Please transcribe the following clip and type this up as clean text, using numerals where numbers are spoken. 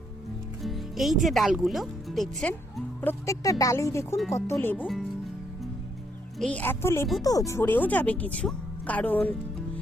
এই যে ডালগুলো দেখছেন, প্রত্যেকটা ডালেই দেখুন কত লেবু। এই এত লেবু তো ঝরেও যাবে কিছু, কারণ